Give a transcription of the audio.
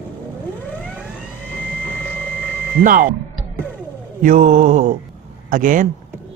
Now. Yo. Again.